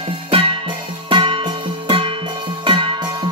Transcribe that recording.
(no speech)